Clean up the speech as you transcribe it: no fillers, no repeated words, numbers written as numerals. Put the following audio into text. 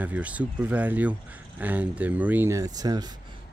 Have your SuperValu and the marina itself.